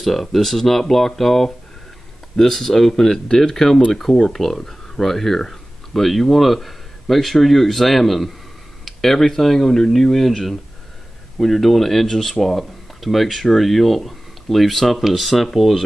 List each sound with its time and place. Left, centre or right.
0.0 s a man's voice: centre